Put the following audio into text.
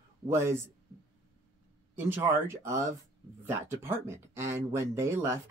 was in charge of that department. And when they left